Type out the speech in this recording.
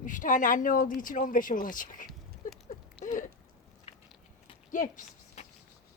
Üç tane anne olduğu için 15 olacak. Gel. Pis, pis.